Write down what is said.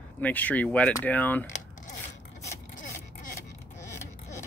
Make sure you wet it down.